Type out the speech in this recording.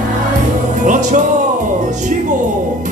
그렇죠. 쉬고.